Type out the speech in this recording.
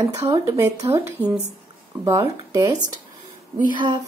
And third method, Hinsberg test, we have